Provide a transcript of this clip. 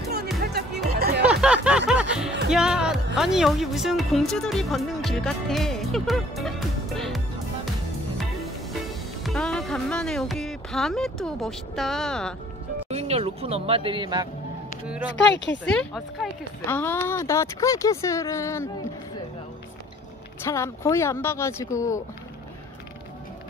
언니 팔짝 끼고 가세요. 야, 아니 여기 무슨 공주들이 걷는 길 같아. 아, 간만에 여기 밤에 또 멋있다. 교육열 높은 엄마들이 막 그런 스카이캐슬? 어, 스카이캐슬. 아, 나 스카이캐슬은 잘 거의 안 봐가지고.